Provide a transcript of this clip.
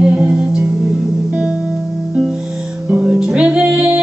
Or driven.